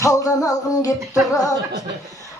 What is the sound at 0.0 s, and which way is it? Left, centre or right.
Music, left.